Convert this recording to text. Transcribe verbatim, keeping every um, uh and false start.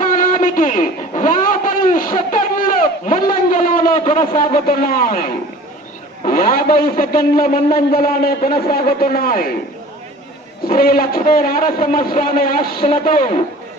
స్థానానికి యాభై సెకండ్లు ముందంజలోనే కొనసాగుతున్నాయి. యాభై సెకండ్ల ముందంజలోనే కొనసాగుతున్నాయి. శ్రీ లక్ష్మీ నరసింహస్వామి ఆశీస్సులతో.